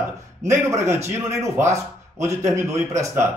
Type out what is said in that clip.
Nem no Bragantino, nem no Vasco, onde terminou emprestado.